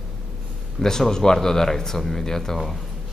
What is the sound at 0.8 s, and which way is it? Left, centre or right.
Speech, centre.